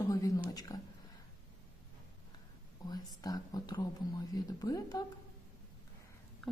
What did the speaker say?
Віночка. Ось так от робимо відбиток.